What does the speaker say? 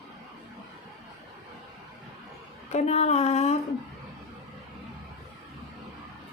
ก็น่ารัก